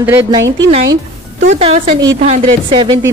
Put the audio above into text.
299, 2,879.